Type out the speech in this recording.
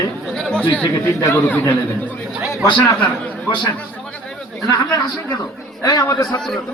2 থেকে 3টা গরু কিনে নেবেন। বসেন আপনারা, বসেন। না, আপনারা আসেন কেন? এই আমাদের ছাত্ররা।